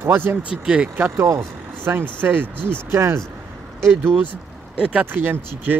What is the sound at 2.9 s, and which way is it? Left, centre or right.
Speech, right.